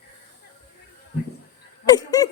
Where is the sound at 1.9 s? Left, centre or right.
Centre.